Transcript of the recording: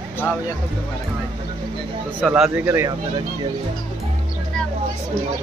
हाँ भैया, सब तुम्हारा। तो सलाद वगैरह यहाँ पे रख दिया गया।